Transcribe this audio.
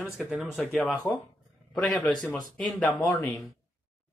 Que tenemos aquí abajo. Por ejemplo, decimos in the morning.